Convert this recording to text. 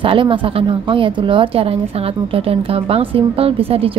Soalnya masakan Hongkong ya dulur, caranya sangat mudah dan gampang, simple, bisa dicoba.